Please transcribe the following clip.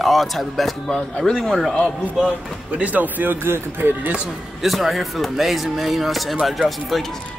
All type of basketball. I really wanted an all blue ball, but this don't feel good compared to this one. This one right here feel amazing, man. You know what I'm saying? About to drop some buckets.